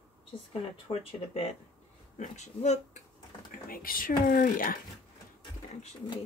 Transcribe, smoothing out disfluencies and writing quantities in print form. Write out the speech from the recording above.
Just gonna torch it a bit and actually look and make sure, yeah, I actually made.